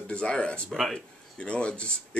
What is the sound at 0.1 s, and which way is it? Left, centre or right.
A man's voice, left.